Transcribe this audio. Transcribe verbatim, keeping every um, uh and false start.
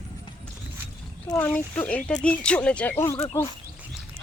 তো আমি একটু এইটা দিয়ে চলে যাই। ও মা গো।